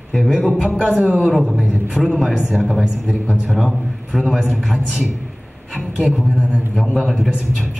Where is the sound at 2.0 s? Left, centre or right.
Centre.